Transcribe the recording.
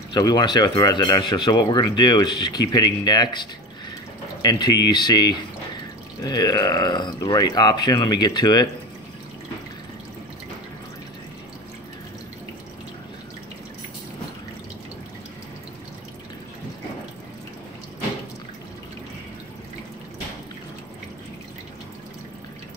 So we want to stay with the residential. So what we're going to do is just keep hitting next until you see the right option. Let me get to it.